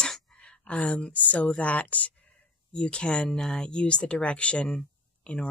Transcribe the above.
so that you can use the direction in order.